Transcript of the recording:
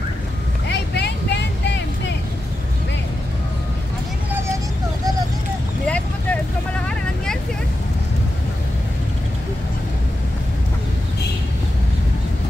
Ey, ven, ven, ven, ven. Ven. Aquí mira, Dianito, mira cómo la agarran la Nielsen.